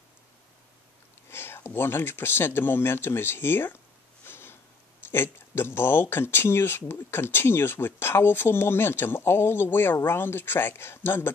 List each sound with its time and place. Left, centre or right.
1.3 s speech: left
4.2 s a sound: left
5.1 s speech: left